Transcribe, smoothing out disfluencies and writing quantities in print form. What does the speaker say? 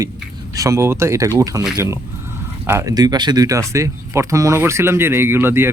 সম্ভবত এটাকে উঠানোর জন্য। আর দুই পাশে দুইটা আছে। প্রথম মনে করছিলাম যে এইগুলো দিয়ে।